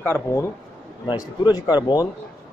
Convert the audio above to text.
Carbono, na estrutura de carbono.